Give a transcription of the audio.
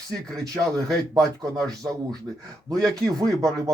Всі кричали: "Геть, батько наш Залужний". Ну які вибори?